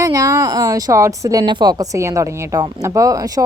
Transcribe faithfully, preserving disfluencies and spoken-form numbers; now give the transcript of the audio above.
ഞാൻ ഷോർട്സിൽ തന്നെ ഫോക്കസ് ചെയ്യാൻ തുടങ്ങി കേട്ടോ. അപ്പോൾ.